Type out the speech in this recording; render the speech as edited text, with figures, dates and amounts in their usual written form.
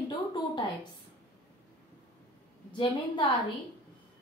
Into two types: Zamindari.